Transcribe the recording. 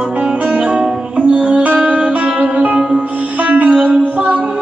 Ngẩn ngơ đường vắng.